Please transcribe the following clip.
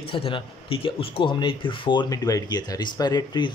था ना, ठीक है, उसको हमने फिर फोर में डिवाइड किया था, रिस्पायरेटरी।